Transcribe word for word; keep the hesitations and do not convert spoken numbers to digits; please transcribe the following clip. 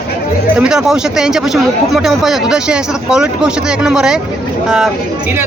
तर मित्रांनो, पाहू शकता, यांच्यापाशी खूप मोठ्या मापाच्या दुधाची असतात. क्वालिटी पाहू शकता, एक नंबर आहे. अं,